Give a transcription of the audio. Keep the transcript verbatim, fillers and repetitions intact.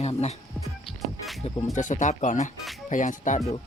นะครับนะ เดี๋ยวผมจะสตาร์ทก่อนนะ พยายามสตาร์ทดู